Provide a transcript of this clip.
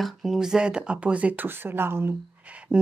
nous aide à poser tout cela en nous.